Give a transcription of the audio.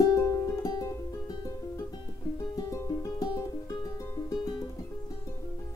(no speech)